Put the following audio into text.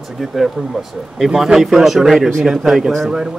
To get there and prove myself. Hey, Von, how you feel about the Raiders? You got to play against them. Right away?